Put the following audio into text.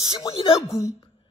Mo nyinaa gum.